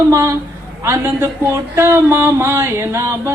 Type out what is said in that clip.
मा आनंद पोटा मा मायना।